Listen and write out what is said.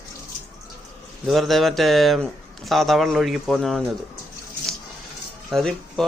ഇത് വെറുതെ മറ്റേ സാധാ വെള്ളം ഒഴുകി പോഞ്ഞത്. അതിപ്പോൾ.